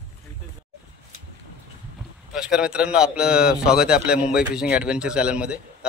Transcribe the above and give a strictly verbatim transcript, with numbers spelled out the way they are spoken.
नमस्कार मित्रांनो, आपलं स्वागत आहे आपल्या मुंबई फिशिंग ॲडव्हेंचर चॅनलमध्ये. तर.